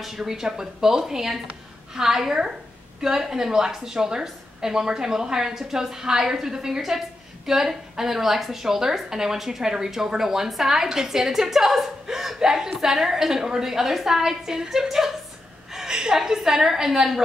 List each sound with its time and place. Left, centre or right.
0.0 s a woman's voice: centre
12.4 s a woman's voice: centre
15.7 s a sound: centre
16.0 s a woman's voice: centre